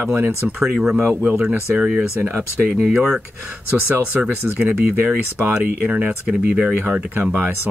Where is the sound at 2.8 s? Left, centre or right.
Centre.